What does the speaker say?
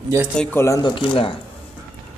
Ya estoy colando aquí la.